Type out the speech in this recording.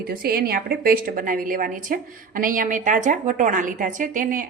લીધું છે, એની આપણે પેસ્ટ બનાવી લેવાની છે. અને અહીંયા મેં તાજા વટોણા લીધા છે, તેને.